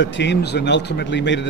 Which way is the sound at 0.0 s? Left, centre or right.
Left.